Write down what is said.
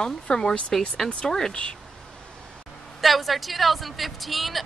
For more space and storage. That was our 2015